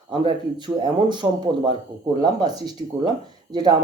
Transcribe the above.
আমরা কিছু এমন সম্পদ বার করলাম বা সৃষ্টি করলাম যেটা।